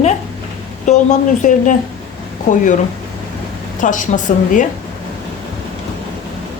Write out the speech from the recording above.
Dolmanın üzerine koyuyorum taşmasın diye.